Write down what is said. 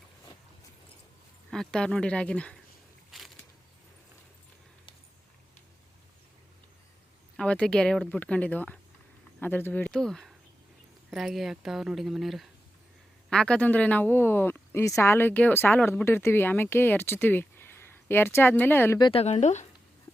ಹಾಕ್ತಾವ್ರು ನೋಡಿ ರಾಗಿನ. ಅವತ್ತೇ ಗೆರೆ ಹೊಡೆದು ಬಿಟ್ಕೊಂಡಿದ್ದು, ಅದ್ರದ್ದು ಬಿಡ್ತು. ರಾಗಿ ಹಾಕ್ತಾವ್ರು ನೋಡಿ ನಮ್ಮ ಮನೆಯವರು. ಹಾಕೋದಂದರೆ ನಾವು ಈ ಸಾಲಿಗೆ ಸಾಲು ಹೊಡೆದ್ಬಿಟ್ಟಿರ್ತೀವಿ, ಆಮ್ಯಾಕೆ ಎರ್ಚುತ್ತೀವಿ. ಎರ್ಚಾದ್ಮೇಲೆ ಅಲ್ಬೆ ತಗೊಂಡು.